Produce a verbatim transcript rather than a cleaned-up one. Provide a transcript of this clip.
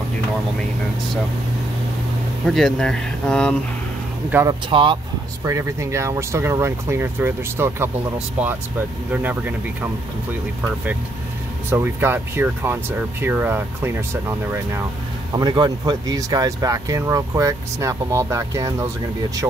Do normal maintenance, so we're getting there. Um, got up top, sprayed everything down. We're still gonna run cleaner through it. There's still a couple little spots, but they're never gonna become completely perfect. So we've got pure concept or pure uh, cleaner sitting on there right now. I'm gonna go ahead and put these guys back in real quick, snap them all back in. Those are gonna be a chore.